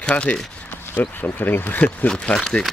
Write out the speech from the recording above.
Cut it. Oops, I'm cutting it through the plastic.